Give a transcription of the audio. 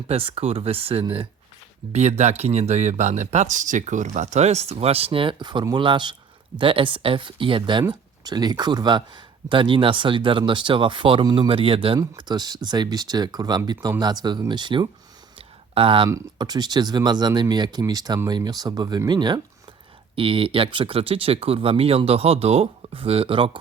Skurwysyny. Biedaki niedojebane. Patrzcie, kurwa, to jest właśnie formularz DSF-1, czyli kurwa danina solidarnościowa form numer 1. Ktoś zajebiście, kurwa, ambitną nazwę wymyślił. Oczywiście z wymazanymi jakimiś tam moimi osobowymi, nie? I jak przekroczycie, kurwa, milion dochodu w roku